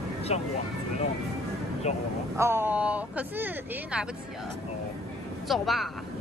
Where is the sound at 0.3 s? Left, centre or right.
Centre.